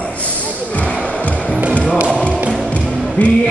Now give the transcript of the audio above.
So.